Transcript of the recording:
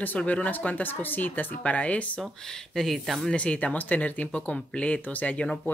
Resolver unas cuantas cositas y para eso necesitamos tener tiempo completo. O sea, yo no puedo.